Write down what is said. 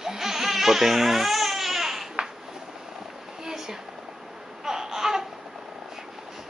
こてん。よいしょ。